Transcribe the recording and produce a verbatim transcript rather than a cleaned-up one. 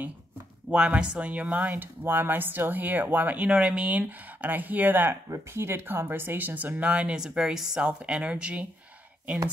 Why am I still in your mind? Why am I still here? Why am I, you know what I mean? And I hear that repeated conversation. So nine is a very self-energy in.